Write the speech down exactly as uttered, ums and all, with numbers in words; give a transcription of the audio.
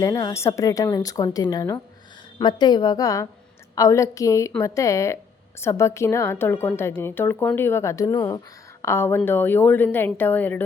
ಸಪ್ರೇಟಾಗಿ ನೆನೆಸ್ಕೊತೀನಿ ನಾನು. ಮತ್ತು ಇವಾಗ ಅವಲಕ್ಕಿ ಮತ್ತು ಸಬ್ಬಕ್ಕಿನ ತೊಳ್ಕೊತಾ ಇದ್ದೀನಿ. ತೊಳ್ಕೊಂಡು ಇವಾಗ ಅದನ್ನು ಒಂದು ಏಳರಿಂದ ಎಂಟು ಅವರ್ ಎರಡು.